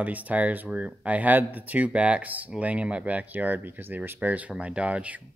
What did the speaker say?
These tires were, I had the two backs laying in my backyard because they were spares for my Dodge.